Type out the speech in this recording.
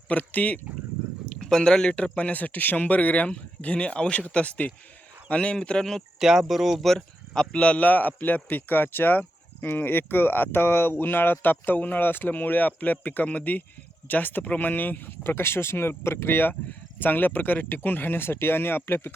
प्रति 15 लिटर पाण्यासाठी 100 ग्रॅम घेणे आवश्यकता असते. आणि मित्रांनो, त्याबरोबर आपल्याला आपल्या पिकाच्या एक आता उन्हाळा, तापता उन्हाळा असल्यामुळे आपल्या पिकामध्ये जास्त प्रमाणे प्रकाशशोषण प्रक्रिया चांगल्या प्रकारे टिकून राहण्यासाठी आणि आपल्या पिका.